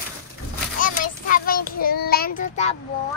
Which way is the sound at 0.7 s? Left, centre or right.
Left.